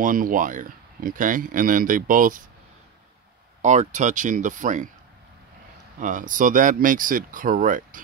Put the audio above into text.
One wire, okay? And then they both are touching the frame. So that makes it correct.